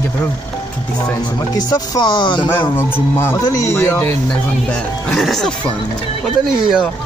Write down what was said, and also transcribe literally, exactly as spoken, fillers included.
Però che differenza. Ma che sta fanno? Ma erano zoomato. Ma lì. Ma è Che sta fanno? Ma lì.